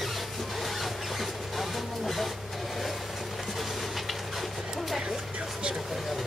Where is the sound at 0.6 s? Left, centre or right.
Centre.